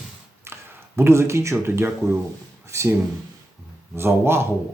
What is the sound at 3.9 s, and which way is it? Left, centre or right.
Speech, right.